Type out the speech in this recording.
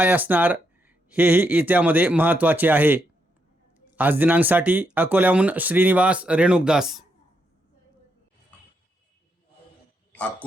असणार हेही त्यामध्ये महत्त्वाचे आहे. आज दिनांकसाठी अकोल्याहून श्रीनिवास रेणुकदास.